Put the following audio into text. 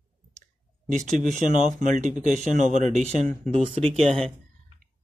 Distribution of multiplication over addition. दूसरी क्या है?